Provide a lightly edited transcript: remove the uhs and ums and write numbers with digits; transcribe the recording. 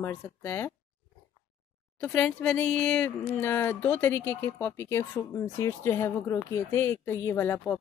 मर सकता है। तो फ्रेंड्स, मैंने ये दो तरीके के पॉपी के सीड्स जो है वो ग्रो किए थे। एक तो ये वाला।